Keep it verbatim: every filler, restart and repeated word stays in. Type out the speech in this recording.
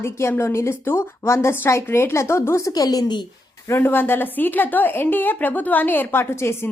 ఆధిక్యంలో నిలుస్తూ వంద స్ట్రైక్ రేట్లతో దూసుకెళ్లింది. రెండు వందల సీట్లతో ఎన్డీఏ ప్రభుత్వాన్ని ఏర్పాటు చేసింది.